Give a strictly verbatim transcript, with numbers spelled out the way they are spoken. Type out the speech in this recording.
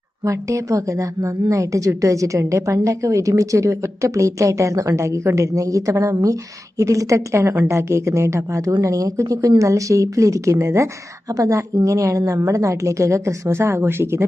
വട്ടയപ്പമൊക്കെ ഇതാ നന്നായിട്ട് ചുട്ടു വെച്ചിട്ടുണ്ട്. പണ്ടൊക്കെ ഒരുമിച്ചൊരു ഒറ്റ പ്ലേറ്റിലായിട്ടായിരുന്നു ഉണ്ടാക്കിക്കൊണ്ടിരുന്നത്. ഈ തവണ അമ്മി ഇഡ്ഡലി തട്ടിലാണ് ഉണ്ടാക്കിയേക്കുന്നത് കേട്ടോ. അപ്പോൾ അതുകൊണ്ടാണ് ഇങ്ങനെ കുഞ്ഞു കുഞ്ഞു നല്ല ഷേപ്പിലിരിക്കുന്നത്. അപ്പോൾ അതാ ഇങ്ങനെയാണ് നമ്മുടെ നാട്ടിലേക്കൊക്കെ ക്രിസ്മസ് ആഘോഷിക്കുന്നത്.